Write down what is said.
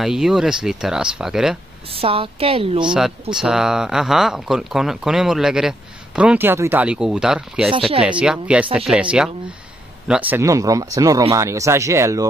Maiores litteras facere. Sacellum. Aha, conemur legere. Pronuntiato italico utar, quia est ecclesia, quia est ecclesia. No, sed non romanico, sacello.